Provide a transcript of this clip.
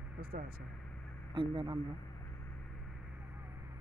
कस्तो छ? एकदम राम्रो।